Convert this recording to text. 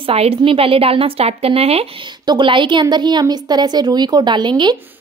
Sides में पहले डालना स्टार्ट करना है। तो गोलाई के अंदर ही हम इस तरह से रुई को डालेंगे।